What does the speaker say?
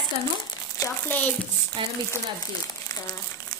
न्हू? चॉकलेट. आनी मिथूनाची.